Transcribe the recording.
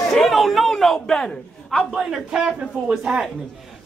She don't know no better. I blame her capping for what's happening.